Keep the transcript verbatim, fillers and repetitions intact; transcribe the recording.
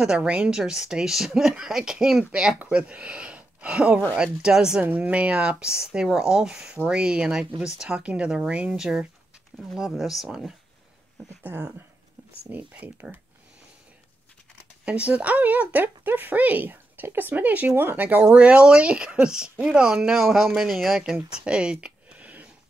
To the ranger station, and I came back with over a dozen maps. They were all free, and I was talking to the ranger. I love this one. Look at that. It's neat paper. And she said, oh yeah, they're, they're free. Take as many as you want. And I go, really? Because you don't know how many I can take.